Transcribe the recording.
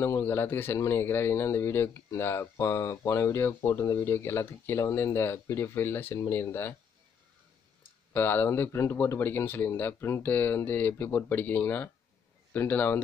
உங்களுக்கு எல்லாத்துக்கும் சென்ட் பண்ணியிருக்கிறேன். இல்லைன்னா இந்த வீடியோ, இந்த போன வீடியோ போட்டிருந்த வீடியோக்கு எல்லாத்துக்கும் கீழே வந்து இந்த பிடிஎஃப் ஃபைலில் சென்ட் பண்ணியிருந்தேன். இப்போ அதை வந்து பிரிண்ட் போட்டு படிக்கணும்னு சொல்லியிருந்தேன். பிரிண்ட்டு வந்து எப்படி போட்டு படிக்கிறீங்கன்னா, பிரிண்ட்டு நான் வந்து.